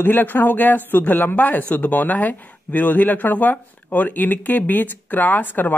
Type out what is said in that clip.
विरोधी लक्षण हो गया, शुद्ध लंबा है शुद्ध बौना है, विरोधी लक्षण हुआ। और इनके बीच क्रॉस करवा।